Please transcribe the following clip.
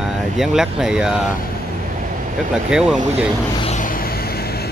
Dán lát này rất là khéo không quý vị.